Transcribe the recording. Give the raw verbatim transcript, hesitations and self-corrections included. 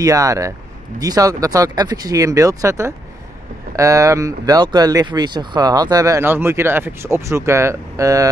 Jaren. Die zal, dat zal ik eventjes hier in beeld zetten. Um, welke livery ze gehad hebben. En anders moet je er eventjes opzoeken. Uh,